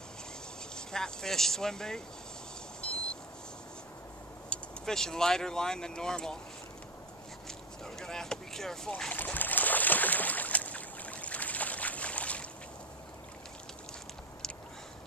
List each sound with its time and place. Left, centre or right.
0.7 s speech: centre
2.8 s vehicle: centre
4.5 s speech: centre
7.4 s a sound: centre
9.1 s boat: left